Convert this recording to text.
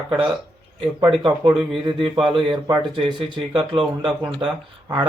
అక్కడ ఎప్పటికప్పుడు వీధి దీపాలు ఏర్పాటు చేసి చీకట్లో ఉండకుండా.